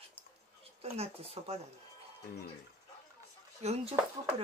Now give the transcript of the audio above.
ひと夏そばだね。うん。40袋。